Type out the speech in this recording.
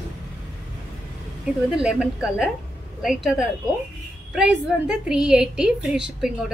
இது வந்து lemon colour, லைட்டாக தான் இருக்கும். ப்ரைஸ் வந்து 380 ஃப்ரீ ஷிப்பிங்கோட.